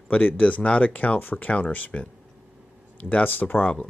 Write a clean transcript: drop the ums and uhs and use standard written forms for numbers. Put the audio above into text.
But it does not account for counterspin. That's the problem.